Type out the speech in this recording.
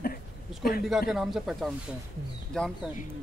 उसको इंडिका के नाम से पहचानते हैं, जानते हैं।